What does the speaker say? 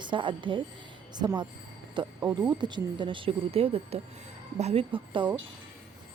अध्याय समाप्त. अवधूत चिंतन श्री गुरुदेव दत्त. भाविक भक्ताओ.